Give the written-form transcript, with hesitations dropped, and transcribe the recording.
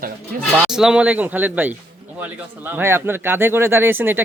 টাকা, ঠিক আছে? আসসালামু আলাইকুম খালেদ ভাই। ওয়ালাইকুম আসসালাম। ভাই, আপনার কাঁধে করে দাঁড়িয়েছেন, এটা?